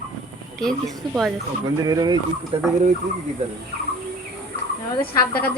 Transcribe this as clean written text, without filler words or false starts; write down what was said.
টের কিছু পাওয়া যাচ্ছে না। ওখান থেকে বেরোবে তুই, কোথাতে বেরোবে তুই কি পারবি? আমাদের সাপ দেখার।